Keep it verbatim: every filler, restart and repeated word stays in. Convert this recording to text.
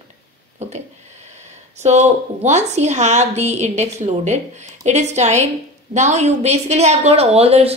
Okay. So once you have the index loaded, it is time. Now you basically have got all the